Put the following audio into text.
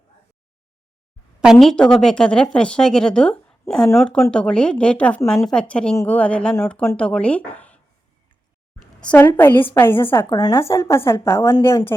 Paneer ತೊಗೋಬೇಕಾದ್ರೆ fresh ಆಗಿರೋದು ನೋಡ್ಕೊಂಡು ತೊಗೊಳ್ಳಿ. Date of manufacturing ಅದೆಲ್ಲ ನೋಡ್ಕೊಂಡು ತೊಗೊಳ್ಳಿ. ಸ್ವಲ್ಪ ಇಲ್ಲಿ ಸ್ಪೈಸಸ್ ಹಾಕ್ಕೊಳ್ಳೋಣ, ಸ್ವಲ್ಪ ಸ್ವಲ್ಪ, ಒಂದೇ ಒಂದು.